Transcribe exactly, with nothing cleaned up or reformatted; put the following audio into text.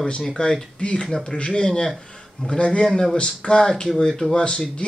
Возникает пик напряжения, мгновенно выскакивает у вас идея.